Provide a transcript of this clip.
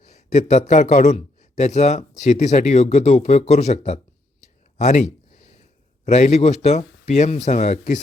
ते तत्काळ काढून त्याचा शेतीसाठी योग्य तो उपयोग करू शकतात. आणि राहिली गोष्ट PM.